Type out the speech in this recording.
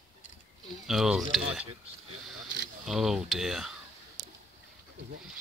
Oh dear. Oh dear.